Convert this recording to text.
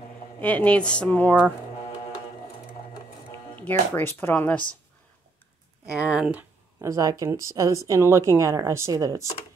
It needs some more gear grease put on this. And as in looking at it, I see that it's